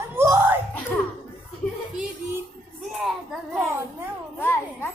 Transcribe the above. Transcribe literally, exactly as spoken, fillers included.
Muito! Felipe. Merda, velho. Não, vai.